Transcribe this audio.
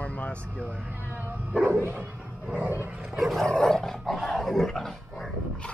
More muscular.